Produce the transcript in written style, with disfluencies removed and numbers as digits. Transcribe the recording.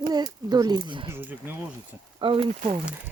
Не доліз, Мішочок не ложиться. А він повний.